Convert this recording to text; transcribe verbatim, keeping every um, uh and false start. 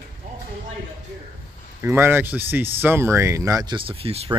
Awful light up here. We might actually see some rain, not just a few sprinkles.